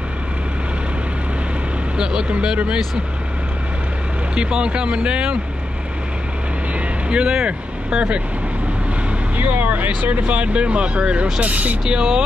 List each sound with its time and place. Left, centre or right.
4.4 s speech: right
7.1 s speech: right
9.4 s speech: right
10.2 s speech: right
10.5 s speech: right
11.4 s speech: right
11.9 s speech: right